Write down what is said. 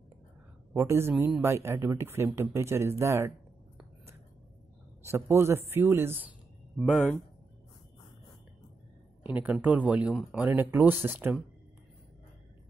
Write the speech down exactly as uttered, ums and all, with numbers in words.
What is meant by adiabatic flame temperature is that suppose a fuel is burned in a control volume or in a closed system.